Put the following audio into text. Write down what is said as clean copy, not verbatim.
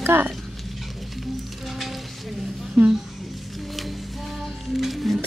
Got.